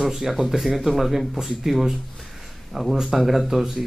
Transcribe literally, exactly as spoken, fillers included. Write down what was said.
Y acontecimientos más bien positivos, algunos tan gratos y